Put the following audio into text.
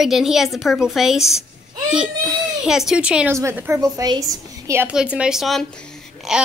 Rigdon, he has the purple face. He has two channels, but the purple face he uploads the most on.